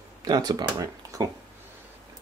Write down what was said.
That's about right. Cool.